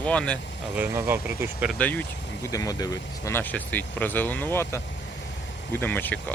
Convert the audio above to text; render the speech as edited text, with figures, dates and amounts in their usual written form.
Вани, але на завтра дощ передають, будемо дивитись. Вона ще стоїть прозеленувата, будемо чекати.